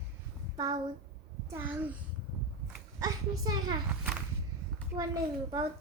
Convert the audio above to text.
เปาจัง เอ้ยไม่ใช่ค่ะ วันหนึ่งเปา